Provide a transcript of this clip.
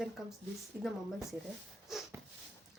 Then comes this. ಇದು ನಮ್ಮ ಅಮ್ಮನ ಸೀರೆ.